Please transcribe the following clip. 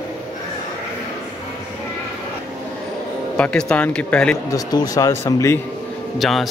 पाकिस्तान की पहली दस्तूर साज असम्बली जहाँ।